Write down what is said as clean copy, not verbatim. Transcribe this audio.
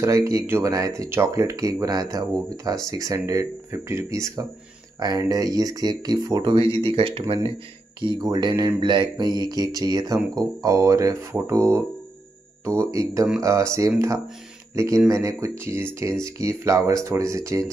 दूसरा केक जो बनाए थे, चॉकलेट केक बनाया था, वो भी था 650 रुपीज़ का। एंड ये इस केक की फ़ोटो भेजी थी कस्टमर ने कि golden and black में ये केक चाहिए था हमको, और फ़ोटो तो एकदम सेम था, लेकिन मैंने कुछ चीज़ें चेंज की, फ्लावर्स थोड़े से चेंज।